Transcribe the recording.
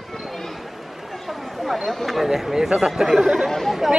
ね、目に刺さってるよ。